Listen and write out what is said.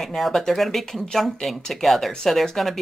now, but they're going to be conjuncting together. So there's going to be